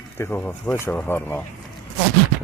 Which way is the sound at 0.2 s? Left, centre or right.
Centre.